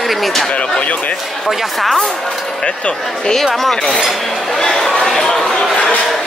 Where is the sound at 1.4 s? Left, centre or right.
Centre.